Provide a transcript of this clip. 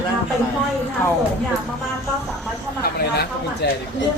ไปห้อยนะคะสวยงามมากๆก็สามารถเข้ามา ทำอะไรนะกุญแจดีกว่า เลือก